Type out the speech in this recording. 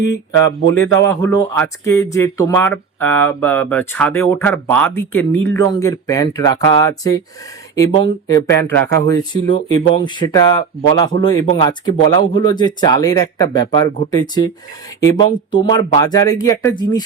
বলে দেওয়া হলো আজকে যে তোমার ছাদে ওঠার বাঁ দিকে নীল রঙের প্যান্ট রাখা আছে এবং প্যান্ট রাখা হয়েছিল এবং সেটা বলা হলো। এবং আজকে বলাও হলো যে চালের একটা ব্যাপার ঘটেছে এবং তোমার বাজারে গিয়ে একটা জিনিস।